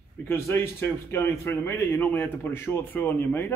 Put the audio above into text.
Because these two going through the meter, you normally have to put a short through on your meter.